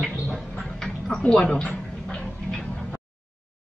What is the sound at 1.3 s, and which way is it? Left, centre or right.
Speech, centre.